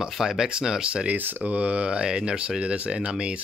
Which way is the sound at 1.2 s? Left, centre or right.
Right.